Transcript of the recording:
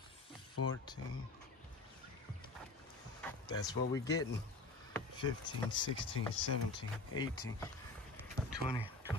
14. That's what we're getting. 15, 16, 17, 18, 20,